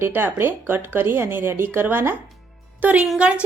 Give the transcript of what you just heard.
બટેટા આપણે કટ કરી અને રેડી કરવાના. તો રીંગણ છે.